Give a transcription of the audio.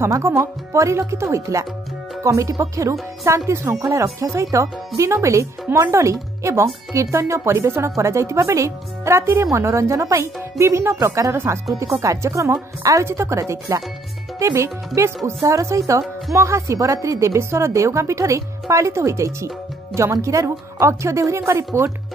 ସମାଗମ ପରିଲକ୍ଷିତ ହୋଇଥିଲା। କମିଟି ପକ୍ଷରୁ ଶାନ୍ତି ଶୃଙ୍ଖଳା ରକ୍ଷା ସହିତ ଦିନବେଳେ ମଣ୍ଡଳୀ ଏବଂ କୀର୍ତ୍ତନ୍ୟ ପରିବେଷଣ କରାଯାଇଥିବା ବେଳେ ରାତିରେ ମନୋରଞ୍ଜନ ପାଇଁ ବିଭିନ୍ନ ପ୍ରକାରର ସାଂସ୍କୃତିକ କାର୍ଯ୍ୟକ୍ରମ ଆୟୋଜିତ କରାଯାଇଥିଲା। ତେବେ ବେଶ୍ ଉତ୍ସାହର ସହିତ ମହାଶିବରାତ୍ରି ଦେବେଶ୍ୱର ଦେଓଗାଁ ପୀଠରେ ପାଳିତ ହୋଇଯାଇଛି। ଜମନକିରାରୁ ଅକ୍ଷୟ ଦେହୁରୀଙ୍କ ରିପୋର୍ଟ।